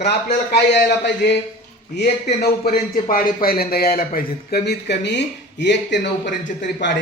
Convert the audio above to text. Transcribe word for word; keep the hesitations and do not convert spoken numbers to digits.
तर आपल्याला काय यायला पाहिजे? एक ते नऊ पर्यंतचे पाडे पहिल्यांदा यायला पाहिजेत. कमीत कमी एक ते नऊ पर्यंतचे तरी पाडे.